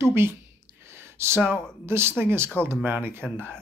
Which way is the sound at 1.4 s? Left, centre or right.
Right.